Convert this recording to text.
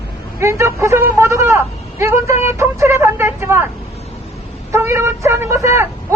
민족 구성원 모두가 미군정의 통치를 반대했지만 통일을 원치 않은 것은.